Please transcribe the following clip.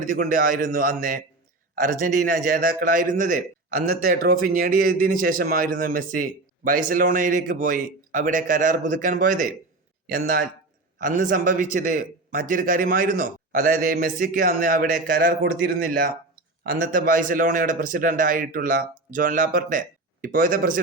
കൊണ്ട് ആയിരുന്നു അന്ന് അർജന്റീന ജേതാക്കളായിരുന്നത്. അന്നത്തെ ട്രോഫി നേടിയതിനു ശേഷമായിരുന്നു മെസ്സി ബാഴ്സലോണയിലേക്ക് പോയി അവിടെ കരാർ പുതുക്കാൻ പോയത്. എന്നാൽ അന്ന് സംഭവിച്ചത് മറ്റൊരു കാര്യമായിരുന്നു. അതായത് മെസ്സിക്ക് അന്ന് അവിടെ കരാർ കൊടുത്തിരുന്നില്ല അന്നത്തെ ബാഴ്സലോണയുടെ പ്രസിഡന്റ് ആയിട്ടുള്ള ജോൺ ലാപോർട്ട. ഇപ്പോഴത്തെ.